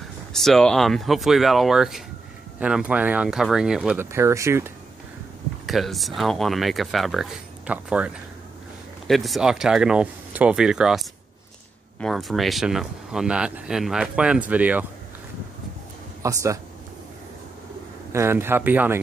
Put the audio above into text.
So hopefully that'll work, and I'm planning on covering it with a parachute because I don't want to make a fabric top for it. It's octagonal, 12 feet across. More information on that in my plans video. Hasta. And happy hunting.